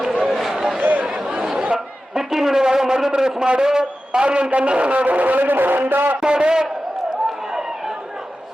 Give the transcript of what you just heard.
விக்கி நினைவாக மருது பிரதேச மாடு ஆரியன் கண்ணன் வழங்கும் அண்டா மாடு.